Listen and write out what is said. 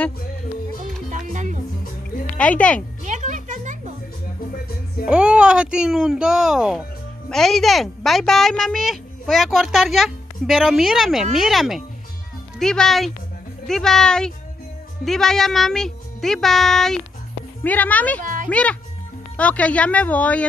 Mira cómo están dando. Aiden. Mira cómo están dando. Oh, se te inundó. Aiden, bye bye, mami. Voy a cortar ya. Pero mírame, mírame. Di bye, di bye. Di bye a mami. Di bye. Mira, mami, mira. Ok, ya me voy.